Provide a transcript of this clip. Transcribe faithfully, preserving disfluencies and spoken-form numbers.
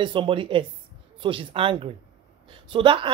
Somebody else. So she's angry. So that.